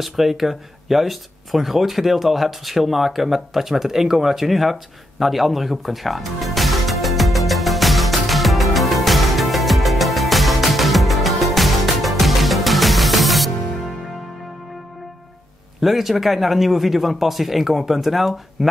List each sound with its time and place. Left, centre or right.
0.0 s speech: centre
5.2 s music: centre
15.8 s speech: centre